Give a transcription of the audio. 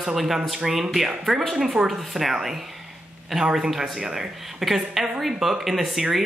So linked on the screen. But yeah, very much looking forward to the finale and how everything ties together, because every book in this series